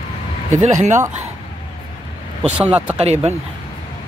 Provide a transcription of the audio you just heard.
إذا لهنا وصلنا تقريبا.